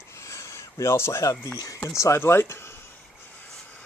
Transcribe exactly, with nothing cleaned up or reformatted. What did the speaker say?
We also have the inside light.